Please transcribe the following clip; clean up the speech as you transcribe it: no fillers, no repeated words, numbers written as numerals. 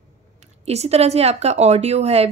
इसी तरह से आपका ऑडियो है,